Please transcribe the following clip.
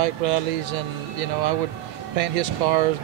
Bike rallies, and I would paint his cars.